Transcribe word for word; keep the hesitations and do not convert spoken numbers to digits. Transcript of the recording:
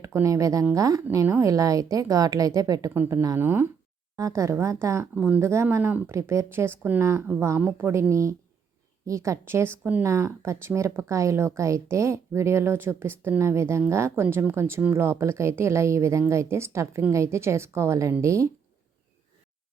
పెట్టుకునే విధంగా నేను ఇలా అయితే ఘాట్లు అయితే పెట్టుకుంటున్నాను. ఆ తర్వాత ముందుగా మనం ప్రిపేర్ చేసుకున్న వాము పొడిని ఈ కట్ చేసుకున్న పచ్చిమిరపకాయలోకి అయితే వీడియోలో చూపిస్తున్న విధంగా కొంచెం కొంచెం లోపలికైతే ఇలా ఈ విధంగా అయితే స్టఫింగ్ అయితే చేసుకోవాలండి.